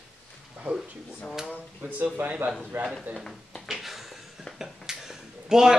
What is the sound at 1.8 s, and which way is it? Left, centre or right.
A man's voice, right.